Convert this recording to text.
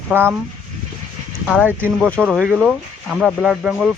Farm 2.5-3 বছর হয়ে গেল আমরা ব্ল্যাক বেঙ্গল।